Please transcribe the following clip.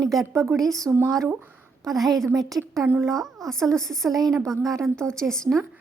గర్భగుడి సుమారు 15 మెట్రిక్ టన్నుల అసలు సిసలైన బంగారంతో చేసిన.